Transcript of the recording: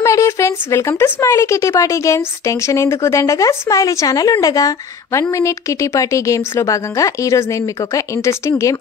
My dear friends, welcome to Smiley Kitty Party Games. Tension ఎందుకు దండగా, smiley channel ఉండగా. 1 minute kitty party గేమ్స్లో భాగంగా ఈరోజు నేను మీకు ఒక ఇంట్రెస్టింగ్ గేమ్